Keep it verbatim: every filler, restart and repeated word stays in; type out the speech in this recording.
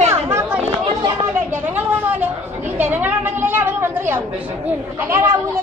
ജനങ്ങൾ വേണമല്ലോ. ഈ ജനങ്ങളുണ്ടെങ്കിലല്ലേ അവര് മന്ത്രിയാവൂ, അല്ലാതാവൂല.